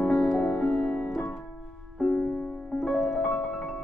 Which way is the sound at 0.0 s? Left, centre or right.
Left.